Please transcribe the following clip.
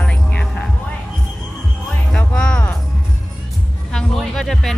อะไรอย่างเงี้ยค่ะ แล้วก็ ทางนู้นก็จะเป็น